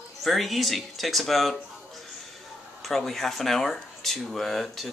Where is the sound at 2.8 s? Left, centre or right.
Centre.